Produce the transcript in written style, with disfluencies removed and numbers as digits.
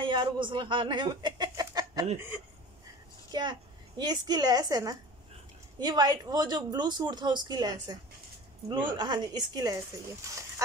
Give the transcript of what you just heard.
यार गुसलखाने में। क्या ये इसकी लेस है ना, ये वाइट वो जो ब्लू सूट था उसकी लेस है, ब्लू, हाँ जी इसकी लेस है ये।